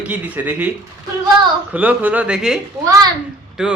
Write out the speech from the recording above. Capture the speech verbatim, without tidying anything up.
কি দিছে দেখি? খুলবো। খুলো খুলো দেখি। ওয়ান। টু।